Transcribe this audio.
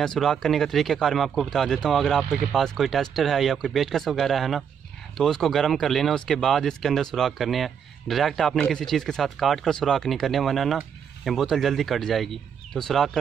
सुराख करने का तरीक़ाकार मैं आपको बता देता हूँ। अगर आपके पास कोई टेस्टर है या कोई पेचकस वगैरह है ना, तो उसको गर्म कर लेना, उसके बाद इसके अंदर सुराख करने हैं। डायरेक्ट आपने किसी चीज़ के साथ काट कर सुराख नहीं करने, वरना ना ये बोतल जल्दी कट जाएगी। तो सुराख।